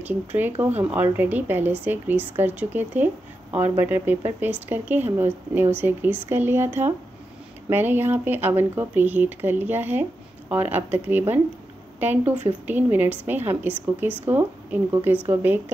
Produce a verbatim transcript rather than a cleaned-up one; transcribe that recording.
Baking tray को हम already पहले से ग्रीस कर चुके थे और butter paper paste करके हमने उसे ग्रीस कर लिया था। मैंने यहाँ पे अवन को प्री हीट कर लिया है और अब तकरीबन ten to fifteen minutes में हम इस कुकीज़ को इन कुकीज़ को बेक।